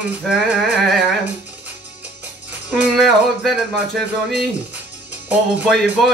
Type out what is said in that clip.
Ne hotel Macedoni, ovo boj.